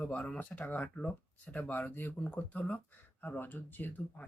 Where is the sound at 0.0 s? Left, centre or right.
Left.